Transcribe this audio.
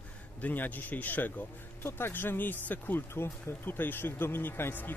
dnia dzisiejszego. To także miejsce kultu tutejszych dominikańskich.